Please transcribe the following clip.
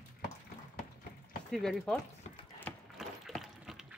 Still very hot.